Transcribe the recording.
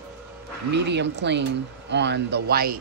Medium clean on the white.